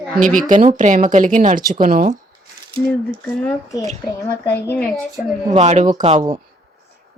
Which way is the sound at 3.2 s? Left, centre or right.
Centre.